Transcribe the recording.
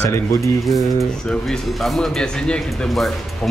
Salin body ke? Servis utama biasanya kita buat.